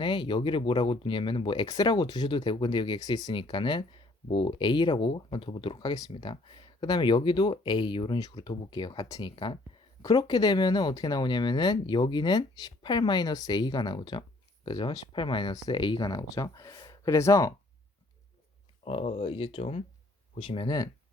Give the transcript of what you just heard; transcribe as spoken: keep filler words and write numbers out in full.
여기를 뭐라고 두냐면은 뭐 x라고 두셔도 되고, 근데 여기 x 있으니까는 뭐 a라고 한번 둬보도록 하겠습니다. 그 다음에 여기도 a 이런 식으로 둬볼게요. 같으니까. 그렇게 되면은 어떻게 나오냐면은 여기는 십팔 마이너스 a가 나오죠. 그죠? 십팔 마이너스 a가 나오죠. 그래서 어 이제 좀 보시면은.